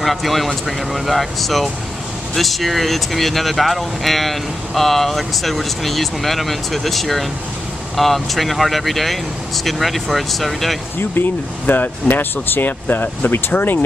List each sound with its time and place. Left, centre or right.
0.0 s speech: centre
11.0 s speech: left